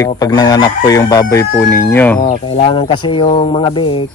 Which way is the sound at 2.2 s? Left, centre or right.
Centre.